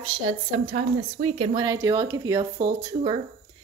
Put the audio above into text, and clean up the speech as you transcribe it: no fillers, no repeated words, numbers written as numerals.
Shed sometime this week, and when I do, I'll give you a full tour.